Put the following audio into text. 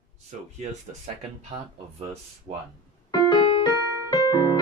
So here's the second part of verse 1.